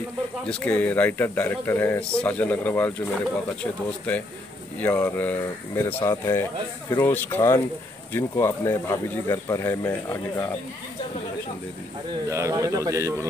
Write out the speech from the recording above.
जिसके writer director हैं साजन अग्रवाल, जो मेरे बहुत अच्छे दोस्त हैं, और मेरे साथ हैं फिरोज़ खान, जिनको आपने भाभी जी घर पर है। मैं आगे का आप इंट्रोडक्शन दे दीजिए। यार मैं तो यही बोलना।